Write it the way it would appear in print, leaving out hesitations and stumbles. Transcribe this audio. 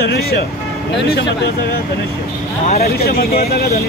धनुष्य, मनुष्य महत्वाचा का धनुष्य? महाराष्ट्र महत्वाचा का धनुष्य?